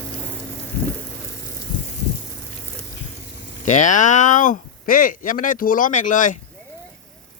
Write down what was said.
แจ๋วพี่ยังไม่ได้ถูล้อแม็กเลย